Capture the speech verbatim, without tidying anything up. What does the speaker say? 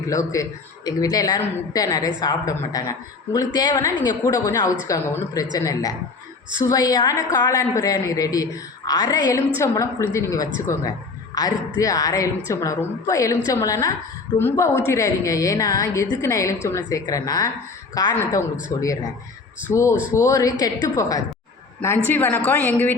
கிலோவுக்கு. எங்கள் வீட்டில் எல்லோரும் முட்டை நிறைய சாப்பிட மாட்டாங்க. உங்களுக்கு தேவைன்னா நீங்கள் கூட கொஞ்சம் அவிச்சுக்கோங்க, ஒன்றும் பிரச்சனை இல்லை. சுவையான காளான் பிரியாணி ரெடி. அரை எலுமிச்சம்பழம் புழிஞ்சு நீங்கள் வச்சுக்கோங்க. அறுத்து அரை எலுமிச்சம்பழம், ரொம்ப எலுமிச்சம்பழம்னா ரொம்ப ஊற்றிடாதீங்க. ஏன்னா எதுக்கு நான் எலுமிச்சம்பழம் சேர்க்குறேன்னா காரணத்தை உங்களுக்கு சொல்லிடுறேன். சோ சோறு கெட்டு போகாது. நன்றி, வணக்கம். எங்கள் வீட்டு.